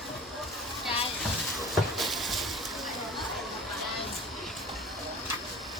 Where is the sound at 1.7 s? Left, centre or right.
Centre.